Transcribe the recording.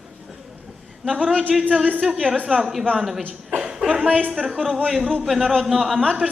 Нагороджується Лисюк Ярослав Іванович, хормейстер хорової групи народного аматорства.